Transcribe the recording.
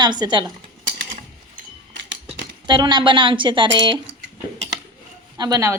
આવશે. ચાલો તરુણ, આ બનાવવાનું છે તારે. આ બનાવો.